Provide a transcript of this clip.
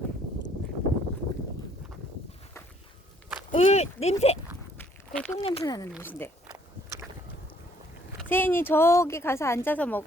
으, 냄새! 그 똥 냄새 나는 곳인데. 세인이 저기 가서 앉아서 먹어.